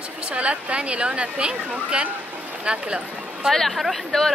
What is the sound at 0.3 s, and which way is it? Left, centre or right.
A woman's voice, right.